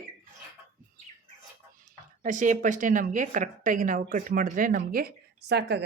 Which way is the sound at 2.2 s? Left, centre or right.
Right.